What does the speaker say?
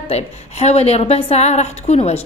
طيب حوالي ربع ساعة راح تكون واجدة.